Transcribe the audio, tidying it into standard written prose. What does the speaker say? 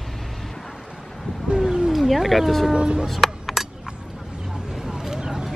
I got this for both of us.